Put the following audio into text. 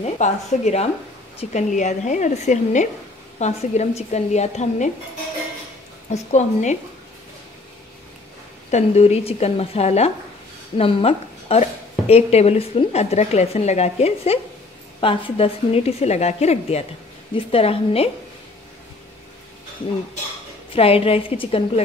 500 gram chicken लिया है और इसे हमने 500 ग्राम चिकन लिया था हमने, उसको हमने तंदूरी चिकन मसाला, नमक और 1 टेबलस्पून अदरक लहसुन लगा के इसे 5 से 10 मिनट इसे लगा के रख दिया था। जिस तरह हमने फ्राइड राइस के चिकन को।